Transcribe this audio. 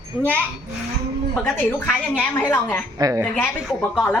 แงะ ปกติลูกค้ายังแงะมาให้เราไง เออ จะแงะเป็นอุปกรณ์แล้ว